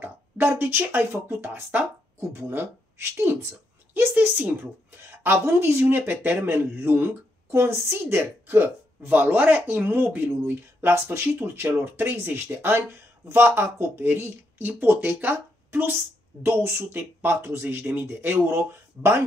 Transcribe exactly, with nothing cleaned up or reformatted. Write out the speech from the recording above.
Dar de ce ai făcut asta cu bună știință? Este simplu. Având viziune pe termen lung, consider că valoarea imobilului la sfârșitul celor treizeci de ani va acoperi ipoteca plus două sute patruzeci de mii de euro, bani.